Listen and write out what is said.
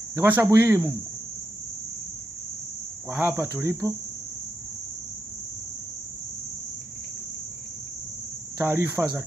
Ni kwa sababu hii Mungu, kwa hapa tulipo, taarifa za